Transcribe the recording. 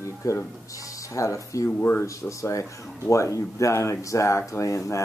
You could have had a few words to say what you've done exactly and that.